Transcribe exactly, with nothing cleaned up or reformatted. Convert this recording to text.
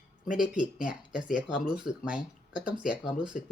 ไม่ได้ผิดเนี่ยจะเสียความรู้สึกไหมก็ต้องเสียความรู้สึก